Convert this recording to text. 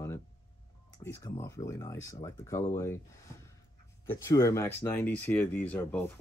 On it. These come off really nice. I like the colorway. Got two Air Max 90s here. These are both